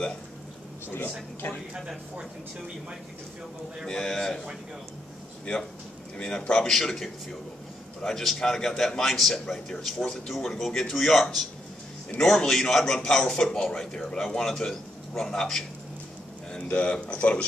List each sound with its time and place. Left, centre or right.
0.8 s speech: left
3.8 s a man's voice: centre
6.1 s a man's voice: centre
6.7 s a man's voice: centre
16.6 s speech: left